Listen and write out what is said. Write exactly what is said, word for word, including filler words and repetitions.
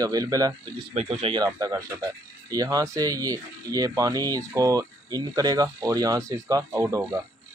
Available है, तो जिस भाई को चाहिए राब्ता कर सकता है। यहाँ से ये ये पानी इसको इन करेगा और यहाँ से इसका आउट होगा।